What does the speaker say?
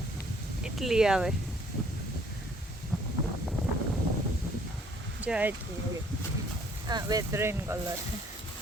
એટલી આવે. જાય એટલી. આ બે ત્રણ કલર છે.